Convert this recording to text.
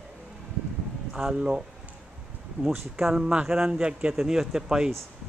A lo musical más grande que ha tenido este país.